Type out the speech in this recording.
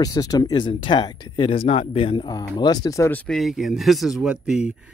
System is intact. It has not been molested, so to speak, and this is what the